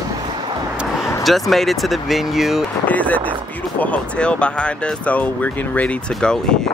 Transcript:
Just made it to the venue. It is at this beautiful hotel behind us, so we're getting ready to go in.